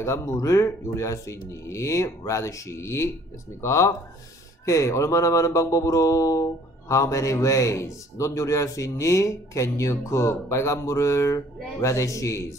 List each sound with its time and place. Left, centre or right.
0.0 s speech: left